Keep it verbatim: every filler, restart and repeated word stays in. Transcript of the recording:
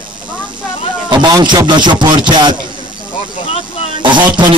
A bankcsapda csoportját, a hatvan.